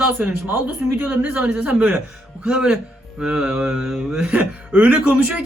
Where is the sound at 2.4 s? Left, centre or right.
Centre.